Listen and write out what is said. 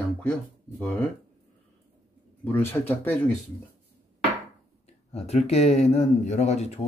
않고요. 이걸 물을 살짝 빼주겠습니다. 들깨는 여러 가지 좋은